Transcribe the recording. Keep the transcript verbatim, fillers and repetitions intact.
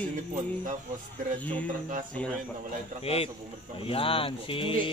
Sinipon, tapos diretsong trangkaso ngayon, nawala yung trangkaso, bumalik naman. Ayan, si...